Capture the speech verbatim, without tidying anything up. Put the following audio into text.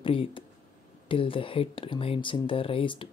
Breathe till the head remains in the raised.